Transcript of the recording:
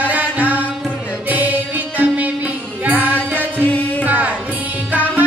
કુલદેવી તમે વિરાજ છે. કાલિકા.